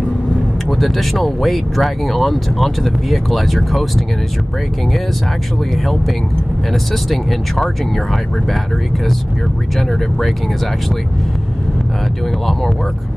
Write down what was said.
With additional weight dragging onto the vehicle as you're coasting and as you're braking is actually helping and assisting in charging your hybrid battery, because your regenerative braking is actually doing a lot more work.